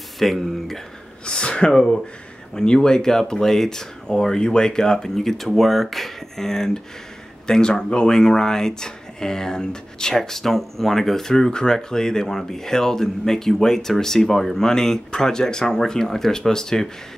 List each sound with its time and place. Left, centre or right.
0.2 s speech: centre
1.2 s speech: centre